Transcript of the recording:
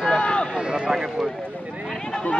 उसको।